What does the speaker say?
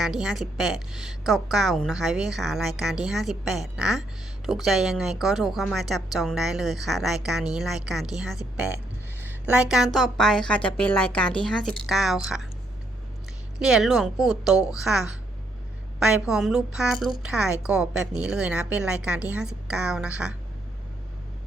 การที่ 58 เก่าๆนะคะพี่ขารายการที่ 58 นะ ถูกใจยังไงก็โทรเข้ามาจับจองได้เลยค่ะ รายการนี้รายการที่ 58 รายการต่อไปค่ะจะเป็นรายการที่ 59 ค่ะ เหรียญหลวงปู่โต๊ะค่ะ ไปพร้อมรูปภาพรูปถ่ายกรอบแบบนี้เลยนะ เป็นรายการที่ 59 นะคะ